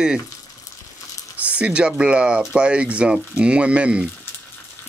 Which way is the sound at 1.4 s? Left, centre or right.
Centre.